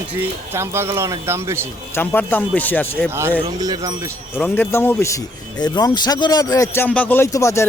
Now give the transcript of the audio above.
চাম্পাগুলো অনেক দাম বেশি। চাম্পার দাম বেশি আসে, আর রঙ্গিলের দাম বেশি। রঙের দামও বেশি। রংসাগর আর চাম্পাগলাই তো বাজারে।